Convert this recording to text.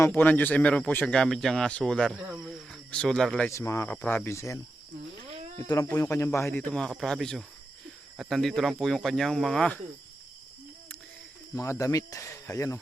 Po ng Diyos ay meron po siyang gamit niyang solar lights, mga ka-province. Ayan. Ito lang po yung kanyang bahay dito, mga ka-province. Oh. At nandito lang po yung kanyang mga damit. Ayan oh.